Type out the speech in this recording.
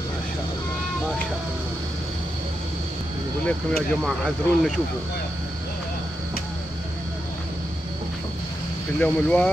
ما شاء الله ما شاء الله. نقول لكم يا جماعة عذرونا، شوفوا في اليوم.